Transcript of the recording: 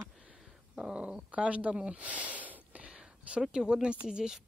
каждому. Сроки годности здесь.